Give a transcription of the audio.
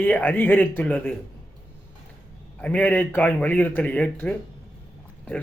அதிகரித்துள்ளது. அமெரிக்காவின் வலியுறுத்தலை ஏற்று.